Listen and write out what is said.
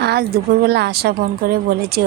আজ দুপুরবেলা আশা ফোন করে বলেছে।